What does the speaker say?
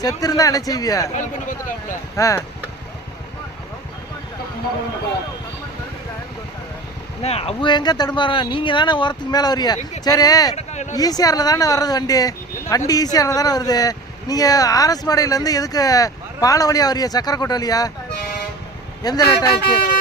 செத்து இருந்தா என்ன செய்விய? ஆ. என்ன அவங்க எங்க தடுமாறாங்க? நீங்க தானே ஓரத்துக்கு மேலே வர்றீங்க. சரி, ஈசிஆரில் தானே வர்றது வண்டி. வண்டி ஈசிஆரில் தானே வருது. நீங்கள் ஆர்எஸ் மாடையிலேருந்து எதுக்கு பாலம் வழியாக வர்றீங்க? சக்கரைக்கோட்டை வழியா? எந்த லேட் ஆயிடுச்சு?